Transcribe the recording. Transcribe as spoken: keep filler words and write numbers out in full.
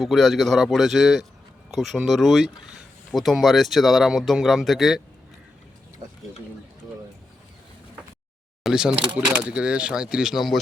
পুকুরে আজকে ধরা পড়েছে খুব সুন্দর রুই। প্রথমবার এসছে দাদারা মধ্যমগ্রাম থেকে। আলিশান পুকুরে আজকের সাঁত্রিশ নম্বর।